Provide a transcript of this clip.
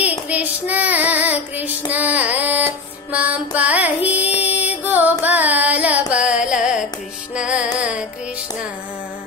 Krishna Krishna ಮಾಂ ಪಾಹಿ ಗೋಪಾಲ ಬಾಲ ಕೃಷ್ಣ ಕೃಷ್ಣ.